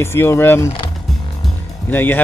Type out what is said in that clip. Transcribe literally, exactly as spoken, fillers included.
If you're, um, you know, you have.